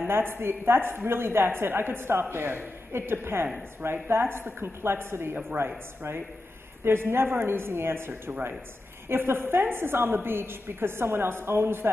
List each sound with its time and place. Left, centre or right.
0.0 s a woman's voice: right
6.8 s a woman's voice: right